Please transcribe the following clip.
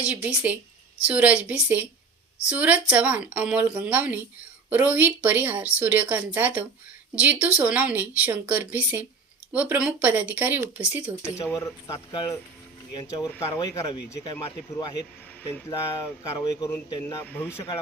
भिसे, सूरज भिसे, सूरज चव्हाण, अमोल गंगावणे, रोहित परिहार, सूर्यकांत जाधव, जितू सोनावणे, शंकर भिसे व प्रमुख पदाधिकारी उपस्थित होते. त्याच्यावर तात्काळ यांच्यावर कारवाई करावी. जे काही माथेफिरू आहेत त्यांना कारवाई करून त्यांना भविष्यकाळामध्ये.